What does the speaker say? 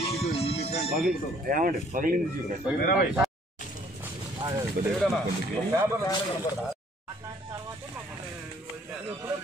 ఏమండి పగిలింది.